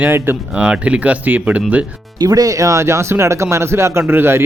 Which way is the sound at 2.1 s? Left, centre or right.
Right.